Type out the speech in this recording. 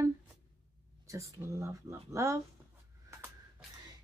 Just love, love, love.